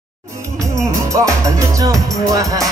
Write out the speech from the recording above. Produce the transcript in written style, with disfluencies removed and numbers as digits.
For a little while.